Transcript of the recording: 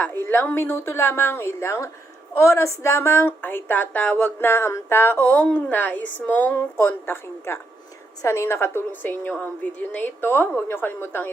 Ilang minuto lamang, ilang oras lamang ay tatawag na ang taong nais mong kontakin ka. Sana'y nakatulong sa inyo ang video na ito. Huwag niyo kalimutang